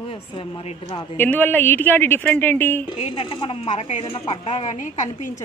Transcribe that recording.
వస్తుందమ్మా, రెడ్ రాదు. ఎందువల్ల? వీటికి ఆటి డిఫరెంట్ ఏంటి? ఏంటంటే మనం మరక ఏదైనా పడ్డా గానీ కనిపించదు.